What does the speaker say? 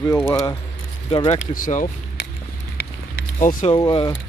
Will direct itself. Also,